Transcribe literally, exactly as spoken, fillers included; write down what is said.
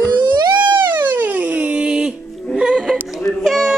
Yay! Yay!